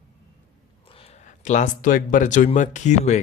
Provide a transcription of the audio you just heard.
Class তো একবারে জৈমা ক্ষীর হয়ে।